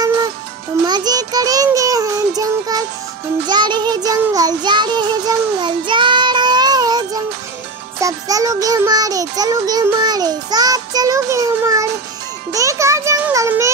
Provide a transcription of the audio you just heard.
तो मजे करेंगे हम जंगल। हम जा रहे हैं जंगल, जा रहे हैं जंगल, जा रहे हैं जंगल। सब चलोगे हमारे, चलोगे हमारे साथ, चलोगे हमारे। देखा जंगल में।